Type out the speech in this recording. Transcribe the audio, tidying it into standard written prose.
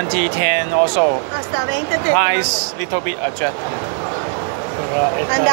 20, 10 also. Hasta 20 te Price little bit adjust. And